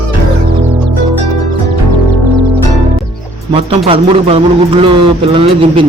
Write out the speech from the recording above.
మొత్తం 13 గుడ్లు పిల్లల్ని దింపింది.